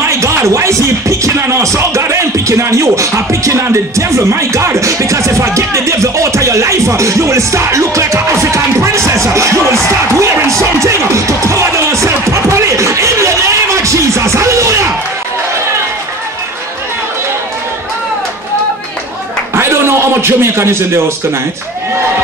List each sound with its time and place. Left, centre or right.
0.1 s speech: right
13.8 s music: right
19.5 s a sound: right